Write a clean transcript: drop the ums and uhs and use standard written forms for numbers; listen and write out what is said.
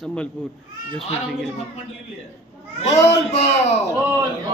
संबलपुर जसवीर सिंह। बोल।